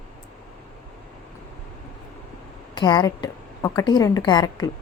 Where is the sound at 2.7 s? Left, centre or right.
Centre.